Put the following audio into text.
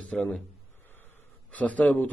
Страны. В составе.